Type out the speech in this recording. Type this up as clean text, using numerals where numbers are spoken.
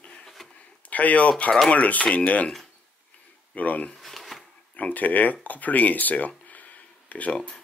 타이어 바람을 넣을 수 있는 이런 형태의 커플링이 있어요. 그래서